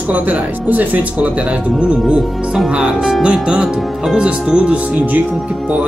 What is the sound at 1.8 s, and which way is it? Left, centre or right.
Speech, right.